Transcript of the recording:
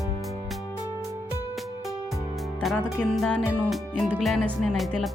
తర్వాత కింద నేను ఎందుకులే అనేసి నేనైతే ఇలా.